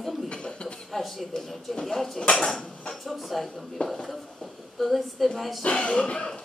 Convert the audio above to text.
Bir vakıf her şeyden önce, gerçekten çok saygın bir vakıf. Dolayısıyla ben şimdi